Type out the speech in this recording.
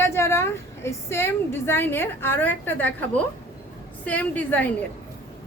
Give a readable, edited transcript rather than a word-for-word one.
যারা এই সেম ডিজাইনের আরও একটা দেখাবো, সেম ডিজাইনের।